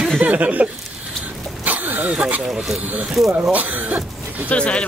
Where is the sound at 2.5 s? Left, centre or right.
Centre.